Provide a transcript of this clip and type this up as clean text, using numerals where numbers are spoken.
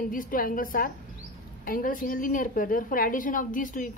These two angles are angles in a linear pair. Therefore, addition of these two